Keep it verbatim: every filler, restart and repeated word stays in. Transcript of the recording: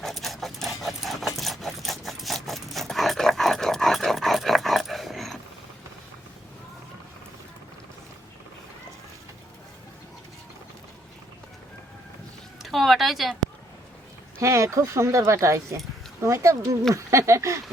ঠাকুমা বাটা হয়েছে? হ্যাঁ, খুব সুন্দর বাটা হয়েছে। তুমি তো।